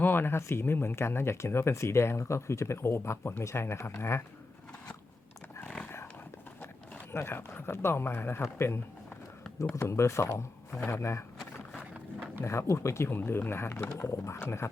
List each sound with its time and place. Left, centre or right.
0.0 s speech: left
7.1 s speech: left
12.4 s speech: left